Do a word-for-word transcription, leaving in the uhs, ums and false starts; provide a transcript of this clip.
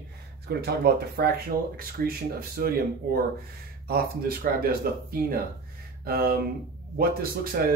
It's going to talk about the fractional excretion of sodium, or often described as the FeNA. Um, what this looks at